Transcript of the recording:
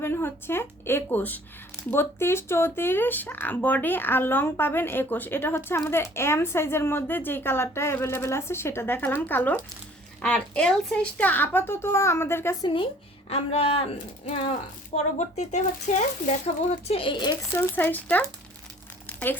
হচ্ছে 21, 32 34 বডি আর লং পাবেন 21। এটা হচ্ছে আমাদের এম সাইজের মধ্যে যেই কালারটা অ্যাভেলেবেল আছে সেটা দেখালাম, কালো। আর এল সাইজটা আপাতত আমাদের কাছে নেই, আমরা পরবর্তীতে হচ্ছে দেখাবো হচ্ছে এই এক্সেল সাইজটা।